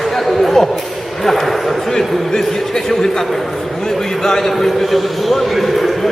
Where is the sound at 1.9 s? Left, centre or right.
Centre.